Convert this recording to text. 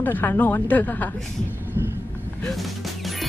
เถอะค่ะ นอนเถอะค่ะ